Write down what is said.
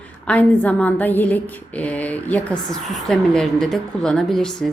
Aynı zamanda yelek yakası süslemelerinde de kullanabilirsiniz.